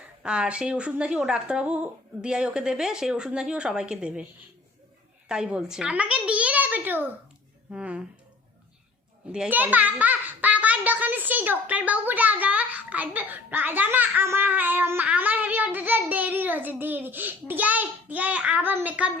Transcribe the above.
আর সেই ওষুধ নাকি ও ডাক্তারবাবু দিয়াই ওকে দেবে, সেই ওষুধ নাকি ও সবাইকে দেবে, তাই বলছে। আমাকে দিয়ে দেবে তো। হুম, দিয়াই পাবার দোকানে সেই ডক্টর বাবু রাজা আসবে, রাজা না আমার হেভি অর্ডারটা দেরি রয়েছে, দেরি দিয়াই দিয়াই আবার মেকআপ।